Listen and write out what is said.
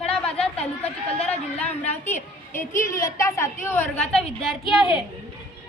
बाजार, तालुका चिखलदरा, जिल्हा अमरावती येथील इयत्ता सातवी वर्गाचा विद्यार्थी आहे.